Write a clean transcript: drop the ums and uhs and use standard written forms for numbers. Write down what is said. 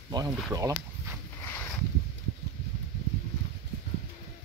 Nói không được rõ lắm.